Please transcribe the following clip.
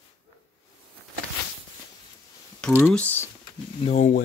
Bruce? No way.